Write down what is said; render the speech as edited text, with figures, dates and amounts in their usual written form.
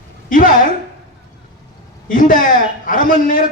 இவர் இந்த அரை மணி நேர.